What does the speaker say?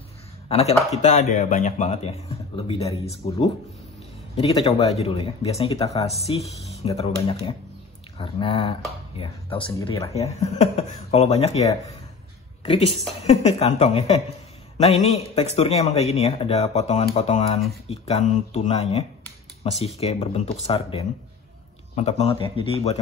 Anak-anak kita ada banyak banget ya, lebih dari 10. Jadi kita coba aja dulu ya. Biasanya kita kasih nggak terlalu banyak ya, karena ya tahu sendiri lah ya. Kalau banyak ya kritis kantong ya. Nah ini teksturnya emang kayak gini ya, ada potongan-potongan ikan tunanya, masih kayak berbentuk sarden. Mantap banget ya. Jadi buat